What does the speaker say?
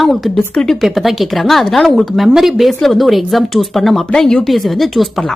உங்களுக்கு descriptive paper தான் கேட்கறாங்க. அதனால உங்களுக்கு மெமரி பேஸ்ல வந்து ஒரு எக்ஸாம் சூஸ் பண்ணணும் அப்படின்னா யூபிஎஸ்சி வந்து சூஸ் பண்ணலாம்.